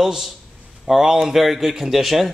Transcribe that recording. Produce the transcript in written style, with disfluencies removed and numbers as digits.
Are all in very good condition.